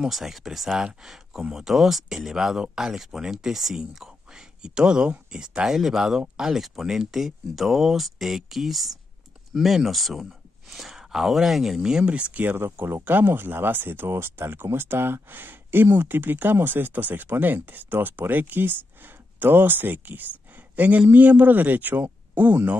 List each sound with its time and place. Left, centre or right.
0.0 s speech: centre; by 12.4 s right
12.4 s a man's voice: right